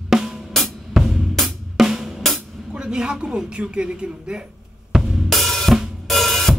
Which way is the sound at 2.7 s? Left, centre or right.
Centre.